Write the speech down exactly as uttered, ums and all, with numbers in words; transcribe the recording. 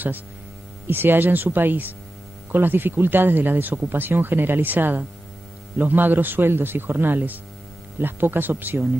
Y se halla en su país con las dificultades de la desocupación generalizada, los magros sueldos y jornales, las pocas opciones.